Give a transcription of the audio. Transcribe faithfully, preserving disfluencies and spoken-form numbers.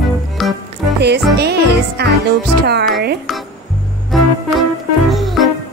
This is a lobster.